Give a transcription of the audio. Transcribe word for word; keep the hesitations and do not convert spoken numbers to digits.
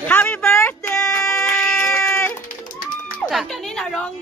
Happy birthday! Kanina wrong.